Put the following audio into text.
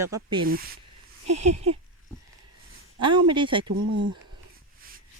ยวก็เป็น อ้าวไม่ได้ใส่ถุงมือ